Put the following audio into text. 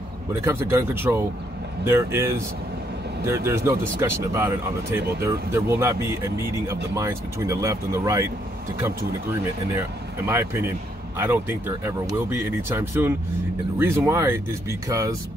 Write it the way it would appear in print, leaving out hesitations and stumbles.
When it comes to gun control, there's no discussion about it on the table. There will not be a meeting of the minds between the left and the right to come to an agreement. And there, in my opinion, I don't think there ever will be anytime soon. And the reason why is because